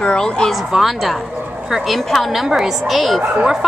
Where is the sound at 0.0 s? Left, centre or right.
Centre.